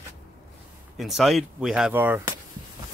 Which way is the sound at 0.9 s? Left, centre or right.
Centre.